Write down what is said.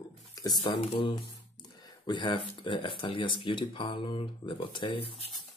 Istanbul. We have Eftalia's Beauty Parlor, the Beauté.